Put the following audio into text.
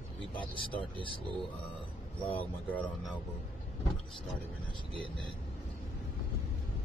We about to start this little vlog. My girl don't know, but we about to start it right now. She getting in.